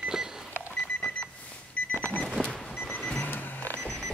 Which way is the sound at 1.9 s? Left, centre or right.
Left.